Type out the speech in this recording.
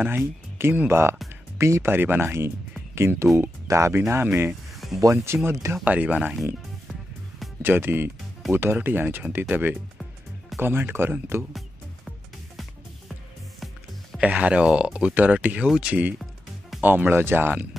ନାହିଁ କିମ୍ବା ପିଇପାରିବା ନାହିଁ, କିନ୍ତୁ ତା ବିନା ଆମେ ବଞ୍ଚି ମଧ୍ୟ ପାରିବା ନାହିଁ? ଯଦି ଉତ୍ତରଟି ଜାଣିଛନ୍ତି, ତେବେ କମେଣ୍ଟ କରନ୍ତୁ। ଏହାର ଉତ୍ତରଟି ହେଉଛି ଅମ୍ଳଜାନ।